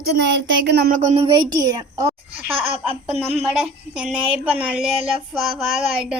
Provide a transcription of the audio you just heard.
കുറച്ച് നേരത്തേക്ക് നമ്മൾക്കൊന്ന് വെയിറ്റ് ചെയ്യാം. അപ്പം നമ്മുടെ നെയ്യപ്പം നല്ല നല്ല ഭാഗമായിട്ട്.